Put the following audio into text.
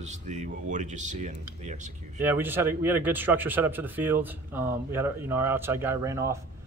What did you see in the execution? Yeah, we had a good structure set up to the field. We had our outside guy ran off.